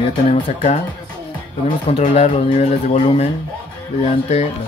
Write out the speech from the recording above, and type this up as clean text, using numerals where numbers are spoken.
Ya tenemos acá, podemos controlar los niveles de volumen mediante.